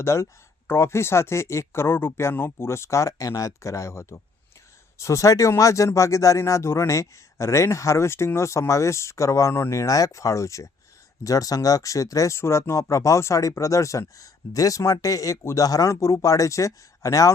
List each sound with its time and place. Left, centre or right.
0.0 s speech: left
6.4 s speech: left
9.5 s speech: left
11.2 s speech: left
14.2 s speech: left